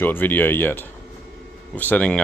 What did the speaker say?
Short video yet. We're setting